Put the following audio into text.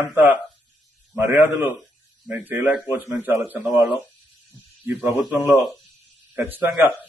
అంత మర్యాదలు మేము చేయలేకపోవచ్చు, మేము చాలా చిన్నవాళ్ళం. ఈ ప్రభుత్వంలో ఖచ్చితంగా.